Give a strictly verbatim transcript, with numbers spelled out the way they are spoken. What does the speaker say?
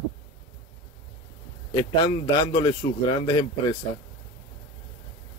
Están dándole sus grandes empresas.